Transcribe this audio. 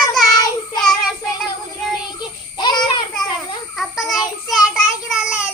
അപ്പൊ ചേട്ടായിക്ക് നല്ല.